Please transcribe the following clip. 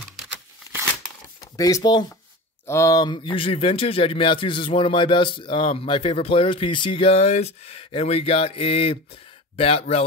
Baseball. Usually vintage. Eddie Mathews is one of my best, my favorite players, PC guys. And we got a bat relic.